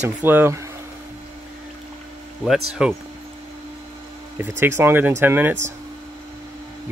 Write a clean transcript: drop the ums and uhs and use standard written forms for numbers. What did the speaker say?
Some flow. Let's hope. If it takes longer than 10 minutes, you